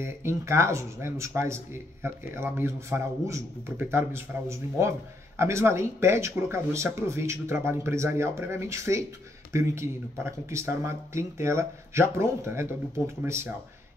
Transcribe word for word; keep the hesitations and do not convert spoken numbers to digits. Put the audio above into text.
Em casos, né, nos quais ela mesma fará uso, o proprietário mesmo fará uso do imóvel, a mesma lei impede que o locador se aproveite do trabalho empresarial previamente feito pelo inquilino para conquistar uma clientela já pronta, né, do ponto comercial.